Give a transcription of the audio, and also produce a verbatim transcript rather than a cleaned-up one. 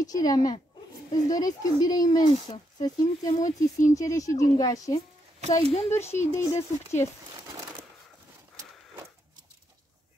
Fericirea mea! Îți doresc iubire imensă, să simți emoții sincere și gingașe, să ai gânduri și idei de succes.